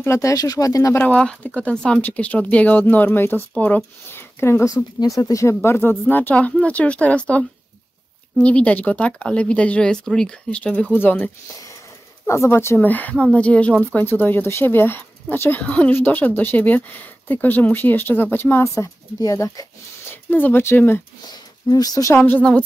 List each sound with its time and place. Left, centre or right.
0.0 s speech: left
0.3 s speech: left
1.1 s speech: centre
4.1 s a sound: left
4.6 s speech: left
5.6 s speech: left; by 11.0 s centre
11.0 s speech: left
12.3 s speech: left
12.8 s speech: left
15.6 s speech: centre
19.1 s speech: left
20.1 s speech: left
21.3 s speech: left
22.1 s speech: left